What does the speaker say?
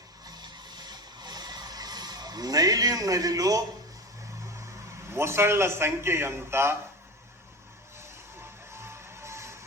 Nile నదిలో మొసళ్ల సంఖ్య ఎంత?